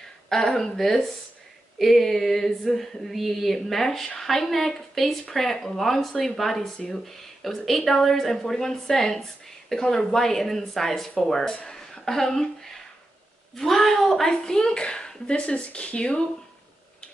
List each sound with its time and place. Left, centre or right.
0.3 s a woman's voice: centre; by 16.3 s left